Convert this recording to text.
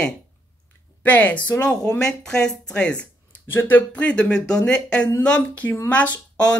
Père, selon Romains 13, 13, je te prie de me donner un homme qui marche